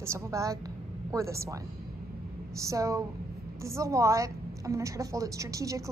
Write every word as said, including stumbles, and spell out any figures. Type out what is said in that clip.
This duffel bag or this one. So this is a lot. I'm gonna try to fold it strategically.